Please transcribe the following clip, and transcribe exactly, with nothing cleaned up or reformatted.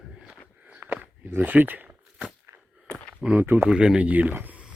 І лежить воно тут уже неділю.